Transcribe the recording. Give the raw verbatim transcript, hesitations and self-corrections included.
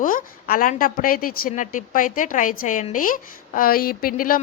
అలాంటప్పుడైతే ఈ చిన్న టిప్ అయితే ట్రై చేయండి. ఈ పిండిలో.